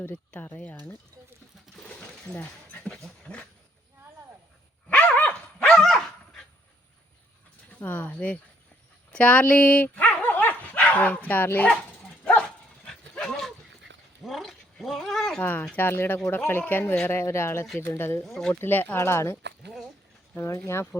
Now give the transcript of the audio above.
ഒരു തറയാണ്. എന്താ? ആ, അതെ, ചാർലി, ചാർലി. ആ, ചാർലിയുടെ കൂടെ കളിക്കാൻ വേറെ ഒരാളെത്തിയിട്ടുണ്ട്. അത് റോട്ടിലെ ആളാണ്. ഞാൻ.